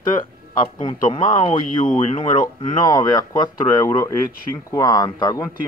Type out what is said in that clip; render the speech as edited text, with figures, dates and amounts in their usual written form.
Appunto Mao Yu, il numero 9 a 4,50 euro.